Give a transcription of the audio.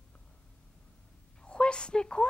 Quisne.